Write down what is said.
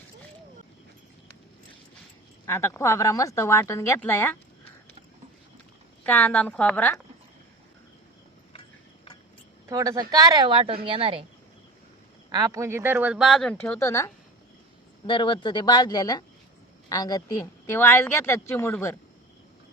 आता खोबरा मस्त वाटून घेतला या, कांदा आणि खोबरा. थोडस कारळ वाटून घेणार आहे. आपण जे दररोज बाजून ठेवतो ना, दररोजचं ते बाजलेलं अंगात ते ते वायच घेतल्यात चिमूटभर.